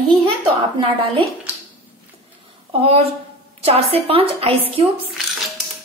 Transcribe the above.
नहीं है तो आप ना डालें। और 4 से 5 आइस क्यूब्स।